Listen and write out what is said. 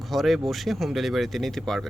ঘরে বসে হোম ডেলিভারিতে নিতে পারবেন।